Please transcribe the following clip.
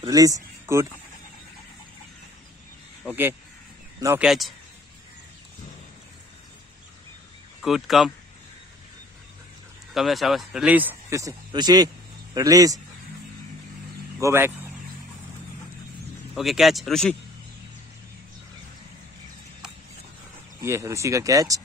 Release, good. Okay, now catch. Good, come. Come here, शाबाश। Release, Rushi, release. Go back. Okay, catch, Rushi. ये ऋषि का catch.